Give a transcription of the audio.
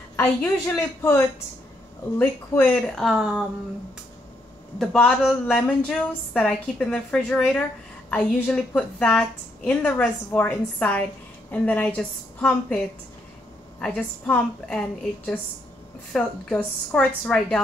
I usually put liquid, the bottled lemon juice that I keep in the refrigerator. I usually put that in the reservoir inside, and then I just pump it. I just pump and it just squirts right down.